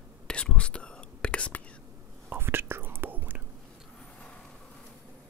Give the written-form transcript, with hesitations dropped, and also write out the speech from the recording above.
This was the biggest piece of the trombone.